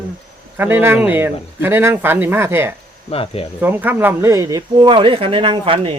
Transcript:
คันได้นั่งนี่คันได้นั่งฝันนี่มาแท้ มาแท้เลย สมคำล่ำลืออีหลีปู่เว้าเด้คันได้นั่งฝันนี่